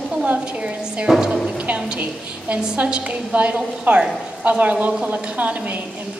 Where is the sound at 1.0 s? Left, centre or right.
Centre.